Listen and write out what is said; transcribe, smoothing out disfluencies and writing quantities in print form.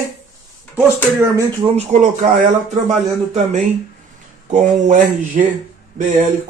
Posteriormente vamos colocar ela trabalhando também com o RGBL.